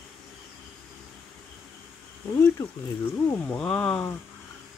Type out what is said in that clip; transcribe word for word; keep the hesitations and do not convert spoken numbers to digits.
ওইটুকু ইঁদুর, ও মা।